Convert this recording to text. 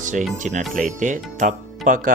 ఆశ్రయించినట్లయితే తప్పక.